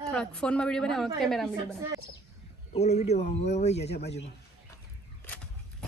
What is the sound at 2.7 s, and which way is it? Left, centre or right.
Speech, centre.